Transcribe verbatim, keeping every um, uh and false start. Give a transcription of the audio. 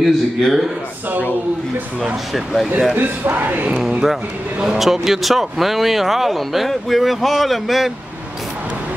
Music, Gary. So people and shit like that. This Friday. Mm, yeah. Talk your talk, man. We in Harlem, man. We're in Harlem, man.